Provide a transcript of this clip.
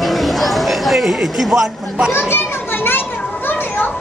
ไอ้ที่วัดมันบ้าน 幼稚園の子いないから戻るよ。